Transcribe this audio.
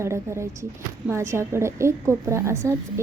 झाडं करायची. माझ्याकडं एक कोपरा असाच.